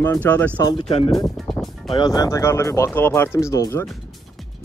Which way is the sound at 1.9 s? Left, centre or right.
Centre.